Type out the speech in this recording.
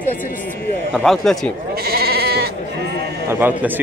34 34.